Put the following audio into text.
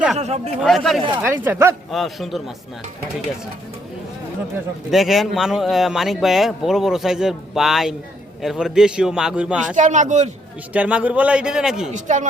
ও সুন্দর মাছ না, ঠিক আছে। দেখেন মানিক ভাই বড় বড় সাইজের বাইম, এরপরে দেশীয় মাগুর মাছ, স্টার মাগুর, স্টার মাগুর বলা এটা নাকি? স্টার।